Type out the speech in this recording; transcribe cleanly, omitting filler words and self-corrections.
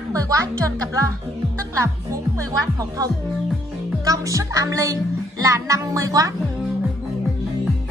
80W trên cặp loa, tức là 40W một thùng. Công suất âm ly là 50W.